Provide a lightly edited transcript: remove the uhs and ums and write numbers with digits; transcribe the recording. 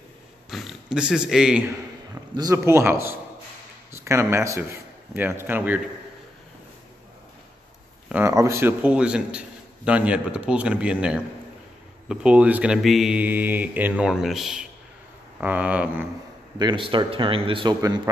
This is a pool house. It's kind of massive. Yeah, it's kind of weird. Obviously the pool isn't done yet, but the pool's going to be in there. The pool is going to be enormous. They're going to start tearing this open.